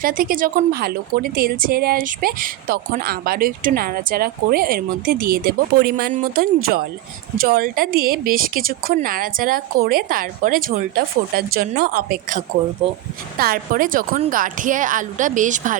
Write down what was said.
থেকে যখন ভালো করে তেল ছেড়ে আসবে তখন আবারও একটু নাড়াচাড়া করে এর মধ্যে দিয়ে দেব পরিমাণ মতন জল। জলটা দিয়ে বেশ কিছুক্ষণ নাড়াচাড়া করে তারপরে ঝোলটা ফোটার জন্য অপেক্ষা করব। তারপরে যখন গাঠিয়ায় আলুটা বেশ ভালো।